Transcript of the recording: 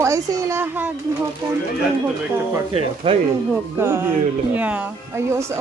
Ay sila hug ni Håkan. Jättemycket paket. Hej! Håkan. God jul! Yeah. Ayos.